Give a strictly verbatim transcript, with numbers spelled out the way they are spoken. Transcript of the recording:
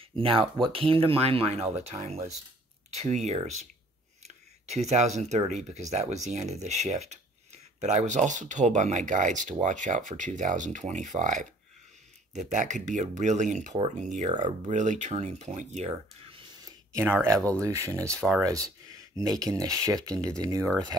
Now, what came to my mind all the time was two years, two thousand thirty, because that was the end of the shift. But I was also told by my guides to watch out for two thousand twenty-five, that that could be a really important year, a really turning point year in our evolution as far as making the shift into the new earth.